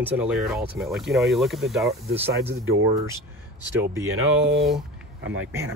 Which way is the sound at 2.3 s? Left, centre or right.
Right.